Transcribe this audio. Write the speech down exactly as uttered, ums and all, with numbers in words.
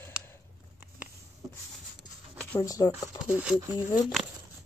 Mine's not completely even.